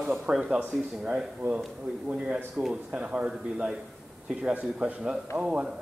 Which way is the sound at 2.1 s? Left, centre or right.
Centre.